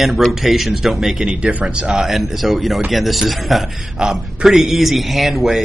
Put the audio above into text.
Rotations don't make any difference. And so, you know, again, this is pretty easy hand wave.